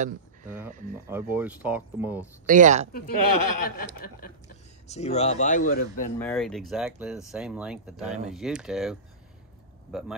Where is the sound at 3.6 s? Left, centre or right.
Left.